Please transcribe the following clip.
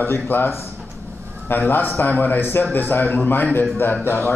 Class. And last time when I said this, I am reminded that our